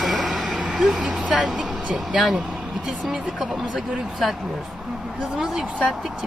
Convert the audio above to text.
Hız yükseldikçe, yani vitesimizi kafamıza göre yükseltmiyoruz. Hızımızı yükselttikçe.